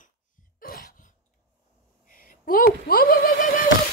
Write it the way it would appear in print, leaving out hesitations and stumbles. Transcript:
Wow.